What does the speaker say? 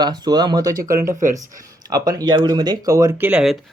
16 महत्त्वाचे current affairs आपण या व्हिडिओमध्ये कव्हर केले आहेत.